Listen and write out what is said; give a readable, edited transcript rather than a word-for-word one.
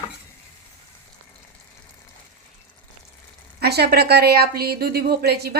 अशा प्रकारे आपली दुधी भोपळ्याची.